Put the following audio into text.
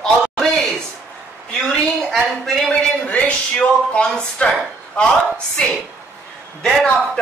Always purine and pyrimidine ratio constant or same. Then after.